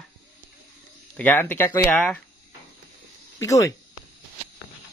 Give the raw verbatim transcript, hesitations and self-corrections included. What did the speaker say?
Tagaan tika kuya. Pikoy.